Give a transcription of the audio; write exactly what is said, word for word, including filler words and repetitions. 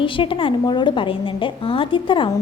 ഹരീഷേട്ടൻ അനുമോളോട് പറയുന്നുണ്ട്, ആദ്യത്തെ റൗണ്ട്.